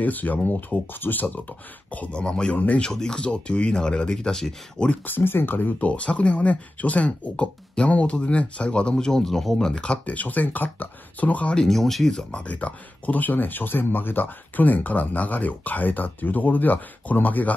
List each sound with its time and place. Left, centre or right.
0.0 s speech: left
2.1 s speech: left
2.5 s speech: left
2.8 s speech: centre
3.3 s speech: left; by 4.6 s centre
5.0 s speech: left
5.8 s speech: left; by 9.7 s centre
9.7 s speech: left
10.0 s speech: left
11.6 s speech: centre
12.2 s speech: left
12.4 s speech: left